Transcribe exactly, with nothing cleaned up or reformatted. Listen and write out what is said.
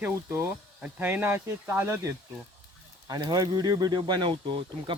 ठेवतो आणि थंय ना असे चालत येतो आणि हय व्हिडिओ व्हिडिओ बनवतो तुमका.